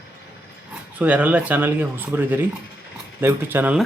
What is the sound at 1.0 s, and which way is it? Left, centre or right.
Speech, centre.